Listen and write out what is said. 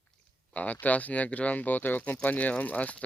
A teraz nie nagrywam, bo tego kompa nie mam, a.